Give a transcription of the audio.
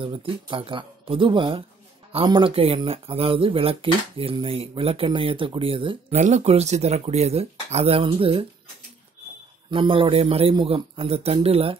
பற்றி பார்க்கலாம். பொதுவாக ஆமணக்க எண்ணெய், அதாவது விளக்கு எண்ணெய், விளக்கெண்ணெய் ஏற்றக்கூடியது, நல்ல குளிர்ச்சி தரக்கூடியது. அதை நம்மளுடைய மறைமுகம் அந்த தண்டில்.